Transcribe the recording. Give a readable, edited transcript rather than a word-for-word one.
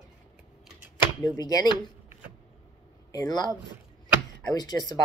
New beginning in love. I was just about